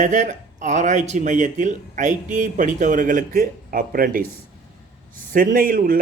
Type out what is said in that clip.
Leather ஆராய்ச்சி மையத்தில் ITI படித்தவர்களுக்கு அப்ரண்டிஸ். சென்னையில் உள்ள.